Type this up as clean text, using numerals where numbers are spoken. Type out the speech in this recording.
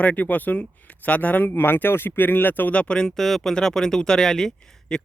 व्हरायटीपासून साधारण मागच्या वर्षी पेरणीला 14पर्यंत 15पर्यंत उतारे आले. एक.